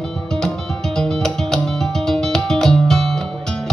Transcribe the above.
(no speech)